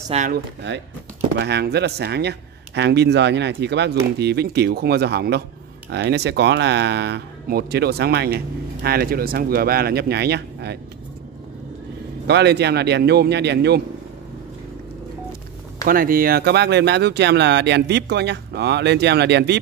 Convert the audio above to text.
Xa luôn. Đấy. Và hàng rất là sáng nhá. Hàng pin rời như này thì các bác dùng thì vĩnh cửu không bao giờ hỏng đâu. Đấy, nó sẽ có là một chế độ sáng mạnh này, hai là chế độ sáng vừa, ba là nhấp nháy nhá. Đấy. Các bác lên cho em là đèn nhôm nhá, đèn nhôm. Con này thì các bác lên mã giúp cho em là đèn VIP các bác nhá. Đó, lên cho em là đèn VIP.